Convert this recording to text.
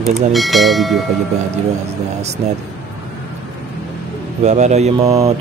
بزنید تا ویدیوهای بعدی رو از دست ندید. و برای ما.